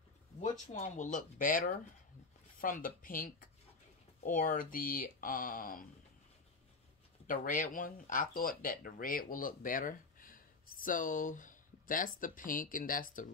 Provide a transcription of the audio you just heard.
Which one will look better from the pink or the red one? I thought that the red will look better. So that's the pink and that's the